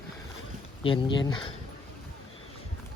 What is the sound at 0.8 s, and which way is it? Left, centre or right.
Speech, centre.